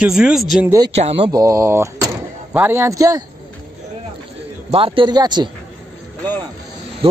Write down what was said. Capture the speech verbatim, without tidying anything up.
Sakkiz yuz jinday kami bor. Variantga? Bartergachi?